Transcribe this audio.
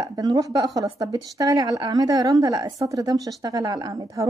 بنروح بقى خلاص. طب بتشتغلي على الأعمدة يا رندا؟ لا، السطر ده مش هشتغل على الأعمدة. هروح.